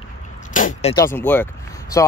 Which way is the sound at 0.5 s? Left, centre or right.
Left.